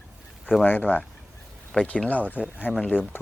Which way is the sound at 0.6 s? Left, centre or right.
Left.